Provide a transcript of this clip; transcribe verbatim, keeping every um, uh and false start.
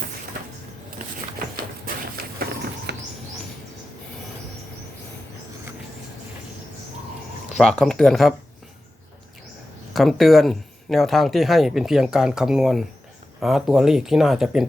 ฝากคำเตือนครับ คำเตือนแนวทางที่ให้เป็นเพียงการคำนวณ หาตัวเลขที่น่าจะเป็น